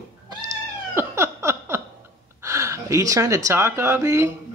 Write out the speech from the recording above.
Are you trying to talk, Aubie?